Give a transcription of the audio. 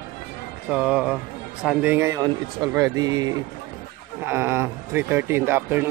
So, Sunday ngayon, it's already 3:30 in the afternoon.